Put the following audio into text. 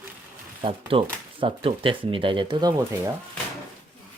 싹둑 싹둑 됐습니다. 이제 뜯어보세요.